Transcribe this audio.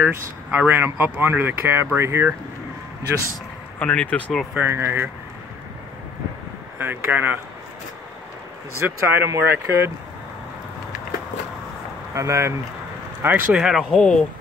I ran them up under the cab right here, just underneath this little fairing right here, and kind of zip tied them where I could. And then I actually had a hole.